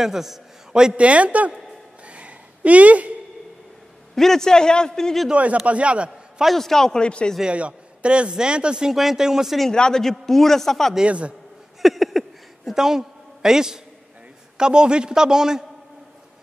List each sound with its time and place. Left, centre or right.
0.0 s a man's voice: centre
0.9 s speech: right
2.0 s a sound: right
4.1 s a man's voice: centre
5.3 s a man's voice: right
6.4 s a man's voice: centre
7.4 s speech: right
8.9 s a man's voice: centre
9.8 s a man's voice: centre
11.1 s speech: right
11.8 s a sound: centre
14.6 s a man's voice: centre